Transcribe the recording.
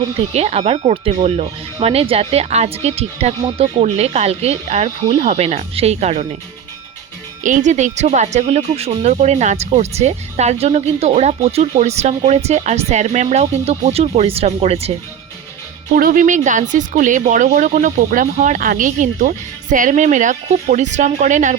থেকে আবার করতে বলল, মানে যাতে আজকে ঠিকঠাক মতো করলে কালকে আর ভুল হবে না, সেই কারণে। এই যে দেখছো বাচ্চাগুলো খুব সুন্দর করে নাচ করছে, তার জন্য কিন্তু ওরা প্রচুর পরিশ্রম করেছে আর স্যার ম্যামরাও কিন্তু প্রচুর পরিশ্রম করেছে। পূরবী মেঘ ডান্স স্কুলে বড় বড় কোনো প্রোগ্রাম হওয়ার আগেই কিন্তু স্যার ম্যামেরা খুব পরিশ্রম করেন আর।